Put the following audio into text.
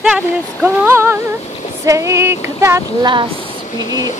That is gone, sake that lass be.